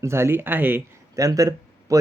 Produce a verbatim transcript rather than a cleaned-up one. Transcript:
झाली आहे. त्यानंतर.